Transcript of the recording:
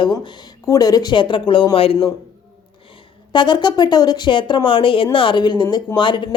കൂടെ ഒരു ക്ഷേത്രക്കുളവുമായിരുന്നു. തകർക്കപ്പെട്ട ഒരു ക്ഷേത്രമാണ് എന്ന അറിവിൽ നിന്ന് കുമാരേട്ടന്റെ.